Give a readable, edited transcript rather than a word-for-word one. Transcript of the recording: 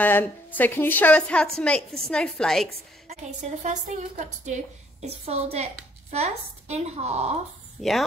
So can you show us how to make the snowflakes? Okay, so the first thing you've got to do is fold it first in half. Yeah.